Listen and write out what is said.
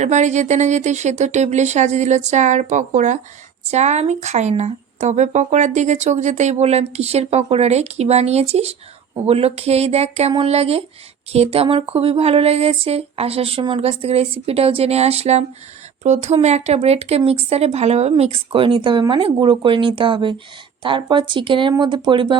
বাড়ি যেতে না যেতে সে তো টেবিলে সাজিয়ে দিল চা আর পকোড়া। চা আমি খাই না, তবে পকোড়ার দিকে চোখ যেতেই বললাম, কিসের পকোড়া রে, কী বানিয়েছিস? ও বললো, খেয়েই দেখ কেমন লাগে। খেয়ে তো আমার খুবই ভালো লেগেছে। আসার সময় ওর কাছ থেকে রেসিপিটাও জেনে আসলাম। প্রথমে একটা ব্রেডকে মিক্সারে ভালোভাবে মিক্স করে নিতে হবে, মানে গুঁড়ো করে নিতে হবে। তারপর চিকেনের মধ্যে পরিমাণ।